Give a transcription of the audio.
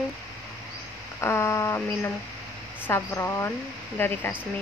Minum saffron dari Kasmi.